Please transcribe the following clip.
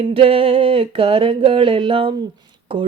கரங்களெல்லாம்.